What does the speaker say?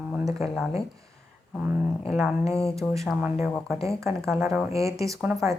ముందుకెళ్ళాలి. ఇలా అన్నీ చూసామండి ఒక్కొక్కటి. కానీ కలరు ఏది తీసుకున్నా 5.